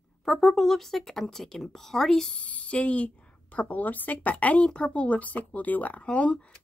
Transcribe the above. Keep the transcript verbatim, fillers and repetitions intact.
For purple lipstick, I'm taking Party City purple lipstick, but any purple lipstick will do at home.